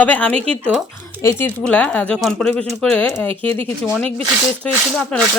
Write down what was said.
তবে আমি কিন্তু এই চিপসগুলা যখন পরিবেশন করে খেয়ে দেখেছি অনেক বেশি টেস্ট হয়েছিল। আপনারা।